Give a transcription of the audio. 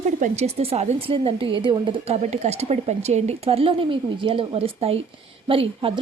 కష్టపడి పనిచేస్తే సాధించలేదంటూ ఏదీ ఉండదు. కాబట్టి కష్టపడి పనిచేయండి. త్వరలోనే మీకు విజయాలు వరిస్తాయి. మరి.